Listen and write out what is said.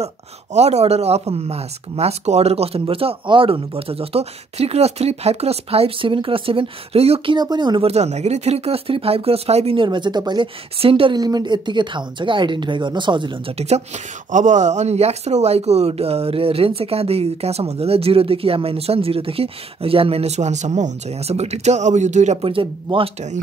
Odd order of mask, मास्कको order कस्तो हुनुपर्छ? अड हुनुपर्छ। जस्तो 3 cross 3, 5 cross 5, 7 cross 7। र यो किन पनि हुनुपर्छ भन्दाखेरि 3 cross 3, 5 cross 5 यिनीहरूमा चाहिँ तपाईँले सेन्टर एलिमेन्ट यत्तिकै थाहा हुन्छ क्या, आइडेन्टिफाई गर्न सजिलो हुन्छ, ठिक छ। अब अनि एक्स र वाइको रेन्ज चाहिँ कहाँदेखि कहाँसम्म हुन्छ भन्दा 0देखि n minus 1, 0देखि an minus 1सम्म हुन्छ यहाँसम्म, ठिक छ। अब यो दुईवटा पोइन्ट चाहिँ मस्ट।